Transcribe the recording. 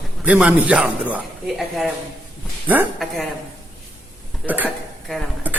ဘယ်မှာနေကြအောင်သူတို့က အေးအခန်းထဲမှာ ဟမ် အခန်းထဲမှာအခန်းထဲမှာ။ အခ